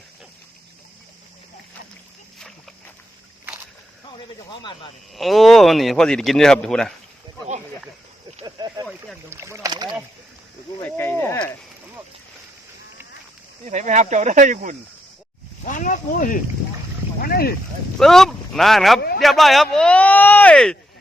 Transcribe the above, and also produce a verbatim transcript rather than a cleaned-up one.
โอ้มันนี่พอสิได้กินด้วยครับพูดนะ กูไปไกลเนี่ย นี่ไผไปหับเจ้าได้คุณ วันว่ากูสิ วันนี้ ซึบนั่นครับ เรียบร้อยครับ โอ้ย